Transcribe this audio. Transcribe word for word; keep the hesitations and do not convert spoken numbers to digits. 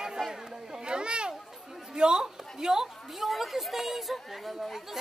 ¿Vio? ¿Vio? ¿Vio lo que usted hizo?